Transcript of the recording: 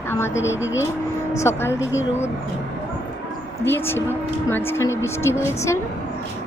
আমাদের এইদিকে সকাল দিকে রোদ দিয়েছিল, মাঝখানে বৃষ্টি হয়েছে।